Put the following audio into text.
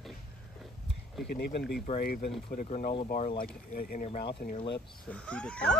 You can even be brave and put a granola bar like in your mouth and your lips and feed it to them.